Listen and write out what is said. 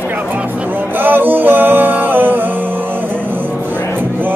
Oh, oh, oh.